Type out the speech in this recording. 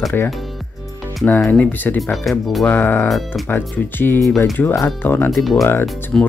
ya. Nah, ini bisa dipakai buat tempat cuci baju atau nanti buat jemur.